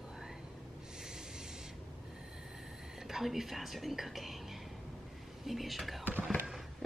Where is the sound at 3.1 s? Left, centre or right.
Centre.